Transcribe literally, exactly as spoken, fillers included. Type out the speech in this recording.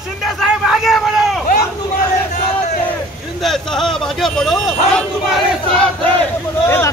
शिंदे साहेब आगे बढ़ो, हम तुम्हारे साथ हैं। शिंदे साहब आगे बढ़ो, हम तुम्हारे साथ हैं।